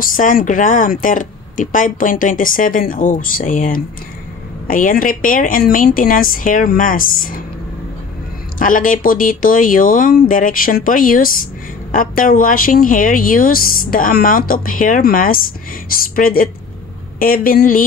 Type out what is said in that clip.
Gram, 35.27 oz. Ayan. Ayan, repair and maintenance hair mask. Alagay po dito yung direction for use. After washing hair, use the amount of hair mask. Spread it evenly.